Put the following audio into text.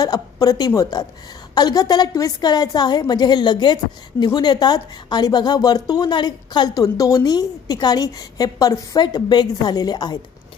अप्रतिम होतात. अलगद त्याला ट्विस्ट करायचं आहे, म्हणजे हे लगेच निघून येतात. आणि बघा, वरतून आणि खालतून दोन्ही ठिकाणी हे परफेक्ट बेक झालेले आहेत.